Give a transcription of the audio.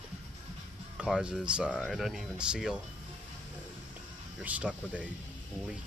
Causes an uneven seal, and you're stuck with a leak.